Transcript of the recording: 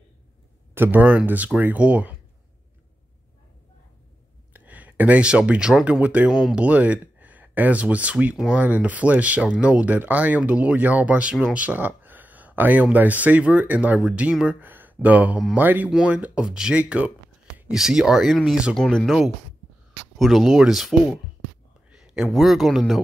To burn this great whore. And they shall be drunken with their own blood, as with sweet wine, and the flesh shall know that I am the Lord Yahweh Shemel Shah. I am thy Savior and thy Redeemer, the mighty one of Jacob. You see, our enemies are going to know who the Lord is for. And we're going to know.